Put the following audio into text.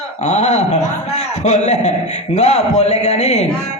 పోలే ఇంకా పోలే కానీ.